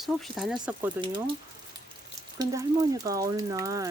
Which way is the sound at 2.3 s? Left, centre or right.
Centre.